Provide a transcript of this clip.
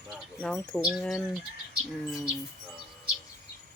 น้องถุงเงิน